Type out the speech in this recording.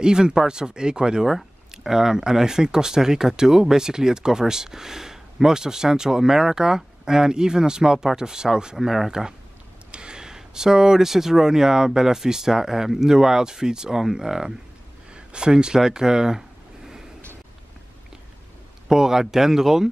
Even parts of Ecuador, and I think Costa Rica too. Basically it covers most of Central America and even a small part of South America. So the Citheronia Bellavista in the wild feeds on things like Phoradendron.